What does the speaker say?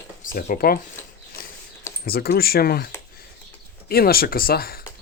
Все, попав. Закручуємо. І наша коса.